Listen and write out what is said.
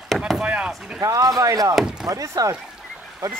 Was Feierabend. Herr Ahrweiler, was ist das? Was ist